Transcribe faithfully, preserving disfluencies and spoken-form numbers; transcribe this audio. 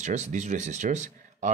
These two resistors are.